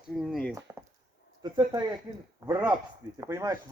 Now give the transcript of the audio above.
Війни. То це так, як він в рабстві, ти розумієш?